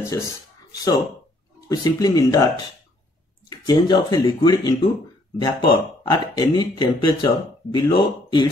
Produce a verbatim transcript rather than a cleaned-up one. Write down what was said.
Celsius. So we simply mean that change of a liquid into vapor at any temperature below its.